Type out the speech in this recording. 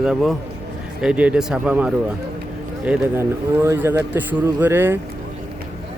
যাব। এইটা সাফা মারওয়া। এই দেখেন, ওই জায়গাতে শুরু করে।